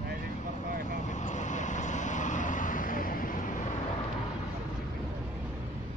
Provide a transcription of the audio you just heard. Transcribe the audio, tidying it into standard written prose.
Ei se varmaan ihan vittu.